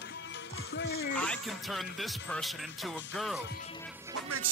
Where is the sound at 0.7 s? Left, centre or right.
Left.